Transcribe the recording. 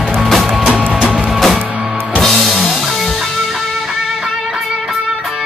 (no speech)